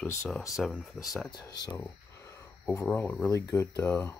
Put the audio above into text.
Was 7 for the set. So overall, a really good